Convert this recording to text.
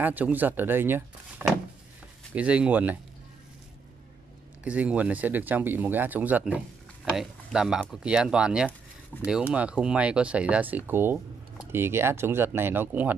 Át chống giật ở đây nhé. Đấy. Cái dây nguồn này, cái dây nguồn này sẽ được trang bị một cái át chống giật này. Đấy, đảm bảo cực kỳ an toàn nhé. Nếu mà không may có xảy ra sự cố thì cái át chống giật này nó cũng hoạt.